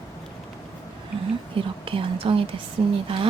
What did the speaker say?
이렇게 완성이 됐습니다.